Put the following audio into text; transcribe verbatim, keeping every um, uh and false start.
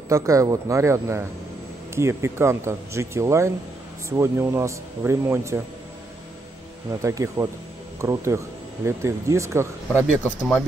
Такая вот нарядная Kia Picanto джи ти Line сегодня у нас в ремонте. На таких вот крутых литых дисках. Пробег автомобиля.